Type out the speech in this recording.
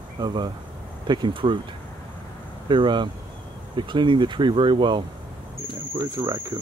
Of picking fruit. They're cleaning the tree very well. You know, where's the raccoon?